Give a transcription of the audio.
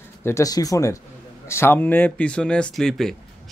যেটা শিফনের, সামনে পিছনে স্লিপে।